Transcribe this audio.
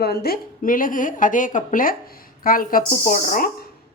வந்து மிளகு அதே கப்பில் 1/4 கப்பு போடுறோம்.